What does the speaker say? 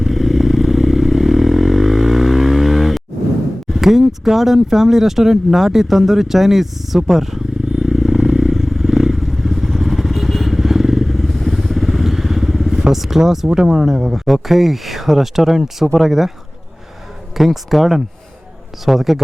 Kings Garden family restaurant, ನಾಟಿ tandoori Chinese, super. First class ಊಟ ಮಾಡೋಣ ಇವಾಗ. Okay, restaurant super ಆಗಿದೆ, Kings garden. So ಅದಕ್ಕೆ.